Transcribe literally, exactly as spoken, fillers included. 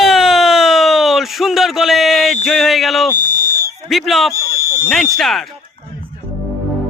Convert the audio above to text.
গোল! সুন্দর গোলে জয় হয়ে গেল বিপ্লব নাইন স্টার।